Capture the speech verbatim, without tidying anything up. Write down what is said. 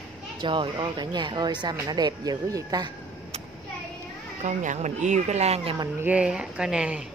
Trời ơi cả nhà ơi, sao mà nó đẹp dữ vậy ta. Công nhận mình yêu cái lan nhà mình ghê á, coi nè.